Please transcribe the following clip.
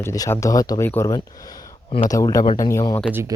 যদি সাধ্য হয় তবেই করবেন, অন্যথায় উল্টাপাল্টা নিয়ম আমাকে জিজ্ঞেস।